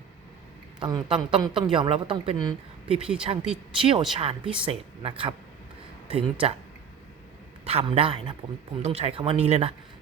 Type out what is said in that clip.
ต้องยอมรับว่าต้องเป็นพี่ๆช่างที่เชี่ยวชาญพิเศษนะครับ ถึงจะ ทำได้นะผมต้องใช้คำว่านี้เลยนะ